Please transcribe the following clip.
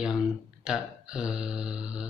Yang tak.